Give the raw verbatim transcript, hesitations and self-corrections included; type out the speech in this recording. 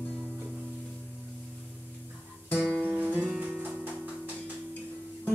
(no speech)